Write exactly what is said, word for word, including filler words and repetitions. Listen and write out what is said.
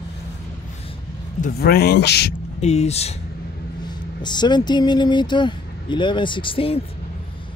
The wrench is a seventeen millimeter, eleven sixteenth.